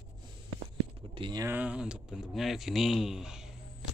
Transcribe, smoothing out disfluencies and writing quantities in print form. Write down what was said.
Bodinya untuk bentuknya ya gini.